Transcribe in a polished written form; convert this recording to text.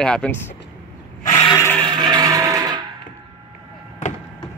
It happens.